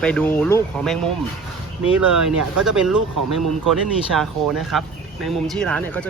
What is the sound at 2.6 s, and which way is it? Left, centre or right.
Speech, centre.